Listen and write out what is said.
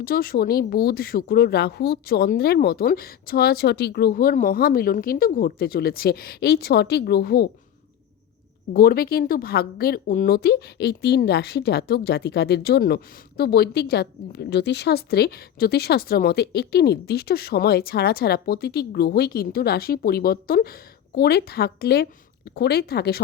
শনি, বুধ, শুক্র, রাহু, চন্দ্রের মতন ছটি গ্রহর মহামিলন কিন্তু ঘটতে চলেছে। এই ছটি গ্রহ গড়বে কিন্তু ভাগ্যের উন্নতি এই তিন রাশি জাতক জাতিকাদের জন্য। তো বৈদিক জ্যোতিষশাস্ত্র মতে একটি নির্দিষ্ট সময় ছাড়া ছাড়া প্রতিটি গ্রহই কিন্তু রাশি পরিবর্তন করে থাকে।